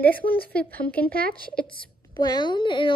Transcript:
This one's for pumpkin patch. It's brown and